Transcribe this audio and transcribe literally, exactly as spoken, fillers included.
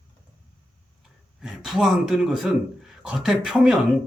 예, 부황 뜨는 것은 겉에 표면.